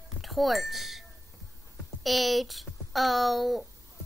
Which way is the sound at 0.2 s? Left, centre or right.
Centre.